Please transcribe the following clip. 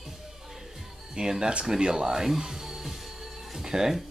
And that's going to be a line. Okay.